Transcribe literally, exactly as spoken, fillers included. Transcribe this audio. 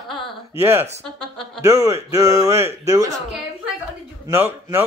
Yes. Do it, do it, do it. Okay, I'm not gonna do it. No, no.